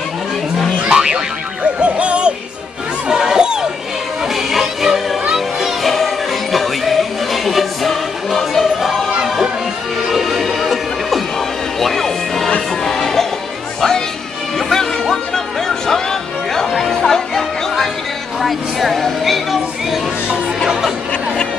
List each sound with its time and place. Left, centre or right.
0.8 s boing: centre
1.6 s music: right
3.1 s a sound: centre
4.2 s music: centre
9.1 s music: centre
18.4 s music: centre